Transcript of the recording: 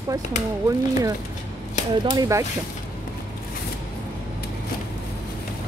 Fois sont remis dans les bacs.